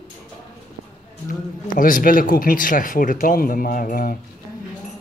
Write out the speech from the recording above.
Al is billenkoek niet slecht voor de tanden, maar...